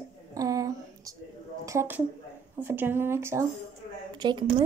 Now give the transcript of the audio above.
Collection of Adrenaline XL, Jacob Moon.